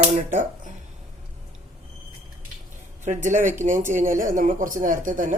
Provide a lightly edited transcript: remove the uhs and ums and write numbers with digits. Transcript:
കേട്ടോ. ഫ്രിഡ്ജിൽ വെക്കുന്നതെന്ന് വെച്ച് കഴിഞ്ഞാൽ അത് നമ്മൾ കുറച്ച് നേരത്തെ തന്നെ.